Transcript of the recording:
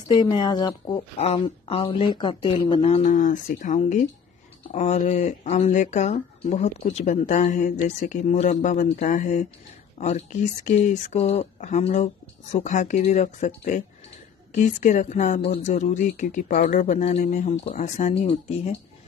नमस्ते, मैं आज आपको आंवले का तेल बनाना सिखाऊंगी। और आंवले का बहुत कुछ बनता है, जैसे कि मुरब्बा बनता है और कीस के इसको हम लोग सुखा के भी रख सकते। कीस के रखना बहुत ज़रूरी, क्योंकि पाउडर बनाने में हमको आसानी होती है।